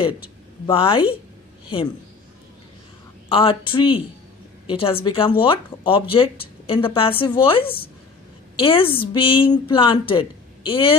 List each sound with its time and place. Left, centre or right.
0.7 s a woman's voice: centre
3.3 s a woman's voice: centre
7.6 s speech: centre
8.5 s a woman's voice: centre